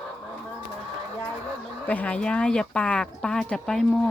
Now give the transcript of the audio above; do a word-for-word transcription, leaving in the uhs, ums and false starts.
มามามาหายายแล้วมัน ไปหายายอย่าปากป้าจะไปหมด